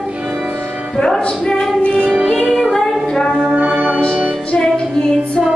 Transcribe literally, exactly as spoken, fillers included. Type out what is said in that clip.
Proč mne nyní lekáš, řekni, co.